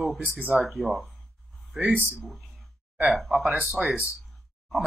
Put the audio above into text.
Eu pesquisar aqui, ó, Facebook, aparece só esse.